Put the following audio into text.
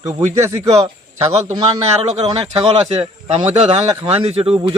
তো বুঝতে শিখো, ছাগল তোমার নাই, আরো লোকের অনেক ছাগল আছে, তার মধ্যেও ধান খাওয়ান দিচ্ছে, একটু বুঝো।